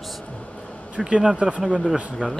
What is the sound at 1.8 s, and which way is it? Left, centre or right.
Speech, centre.